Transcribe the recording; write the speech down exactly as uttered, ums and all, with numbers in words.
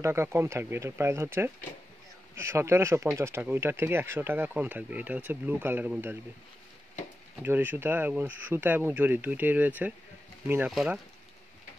টাকা কম থাকবে। এটার প্রাইস হচ্ছে সতেরোশো পঞ্চাশ টাকা, ওইটার থেকে একশো টাকা কম থাকবে। এটা হচ্ছে ব্লু কালারের মধ্যে আসবে, জরি সুতা এবং সুতা এবং জরি দুইটাই রয়েছে মিনা করা।